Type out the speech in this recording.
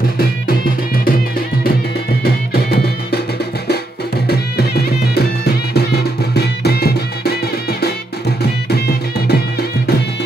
(no speech)